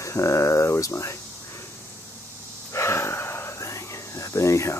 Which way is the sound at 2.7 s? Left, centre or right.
Left.